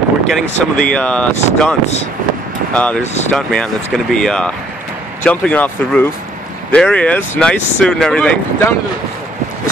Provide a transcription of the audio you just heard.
We're getting some of the stunts. There's a stunt man that's going to be jumping off the roof. There he is, nice suit and everything. Down to the roof.